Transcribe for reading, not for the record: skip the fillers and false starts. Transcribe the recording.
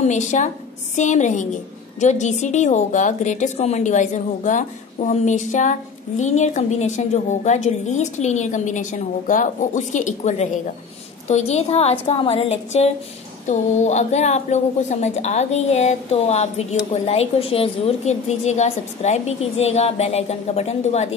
हमेशा सेम रहेंगे। जो जीसीडी होगा, greatest common divisor होगा, वो हमेशा लीनियर कम्बिनेशन जो होगा, जो least linear combination होगा, वो उसके इक्वल रहेगा। तो ये था आज का हमारा लेक्चर। तो अगर आप लोगों को समझ आ गई है तो आप वीडियो को लाइक और शेयर ज़रूर कर दीजिएगा, सब्सक्राइब भी कीजिएगा, बेल आइकन का बटन दबा दीजिएगा।